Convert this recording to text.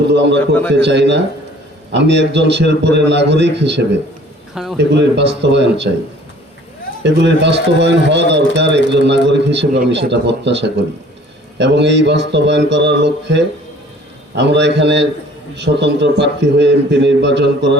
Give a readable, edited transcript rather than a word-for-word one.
শুধু আমরা করতে চাই না, আমি একজন শেরপুরের নাগরিক হিসেবে এগুলির বাস্তবায়ন চাই। এগুলির বাস্তবায়ন হওয়া দরকার, একজন নাগরিক হিসেবে আমি সেটা প্রত্যাশা করি। এবং এই বাস্তবায়ন করার লক্ষ্যে আমরা এখানে স্বতন্ত্র প্রার্থী হয়ে এমপি নির্বাচন করার।